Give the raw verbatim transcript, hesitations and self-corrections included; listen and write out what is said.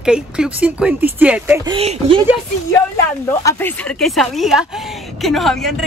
Ok, Club cincuenta y siete. Y ella siguió hablando a pesar que sabía que nos habían